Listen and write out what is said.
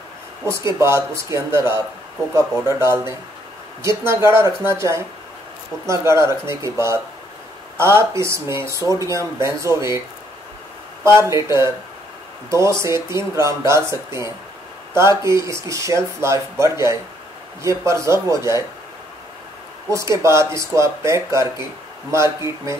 उसके बाद उसके अंदर आप कोका पाउडर डाल दें। जितना गाढ़ा रखना चाहें उतना गाढ़ा रखने के बाद आप इसमें सोडियम बेंजोएट पर लीटर 2 से 3 ग्राम डाल सकते हैं ताकि इसकी शेल्फ लाइफ बढ़ जाए, ये परजर्व हो जाए। उसके बाद इसको आप पैक करके मार्केट में।